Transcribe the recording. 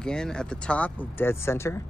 Again, at the top, dead center.